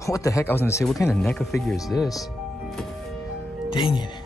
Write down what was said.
What the heck? I was gonna say, what kind of NECA figure is this? Dang it.